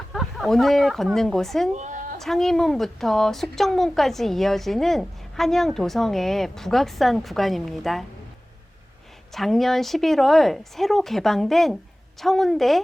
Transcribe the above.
오늘 걷는 곳은 창의문부터 숙정문까지 이어지는 한양도성의 북악산 구간입니다. 작년 11월 새로 개방된 청운대